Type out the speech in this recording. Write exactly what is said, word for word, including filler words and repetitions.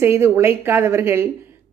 செய்து உழைக்காதவர்கள்.